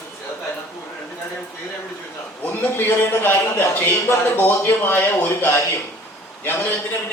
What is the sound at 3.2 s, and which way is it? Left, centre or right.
A man's voice, left.